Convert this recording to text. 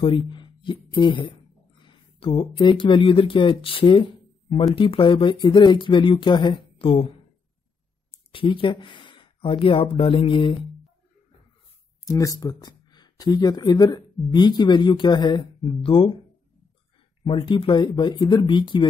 Sorry ये ए है, तो ए की वैल्यू इधर क्या है 6 मल्टीप्लाई बाय इधर ए की वैल्यू क्या है 2, ठीक है। आगे आप डालेंगे निस्बत, ठीक है। तो इधर b की वैल्यू क्या है 2 मल्टीप्लाई बाय इधर b की।